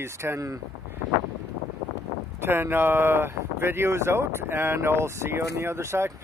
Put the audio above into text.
These 10 videos out, and I'll see you on the other side.